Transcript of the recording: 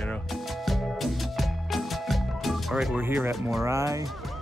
All right, we're here at Moirai.